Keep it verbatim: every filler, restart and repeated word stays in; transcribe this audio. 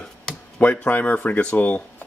White primer for when it gets a little